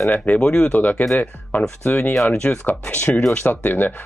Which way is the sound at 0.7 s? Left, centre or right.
Left.